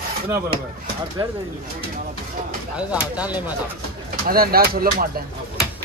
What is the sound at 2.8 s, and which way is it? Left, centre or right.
Speech, centre.